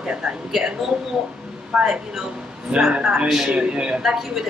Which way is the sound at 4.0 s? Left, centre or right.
Centre.